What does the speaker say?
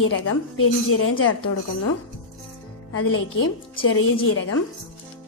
ജീരകം, പെരുംജീരകം ചേർത്ത് കൊടുക്കുന്നു. അതിലേക്ക് ചെറിയ ജീരകം,